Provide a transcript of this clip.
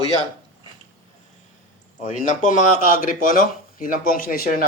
Yan. O, yun lang po mga ka-agri po, no? Yun lang po ang sinishare.